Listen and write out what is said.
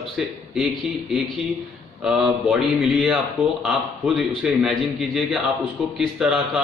से एक ही बॉडी मिली है आपको। आप खुद उसे इमेजिन कीजिए कि आप उसको किस तरह का।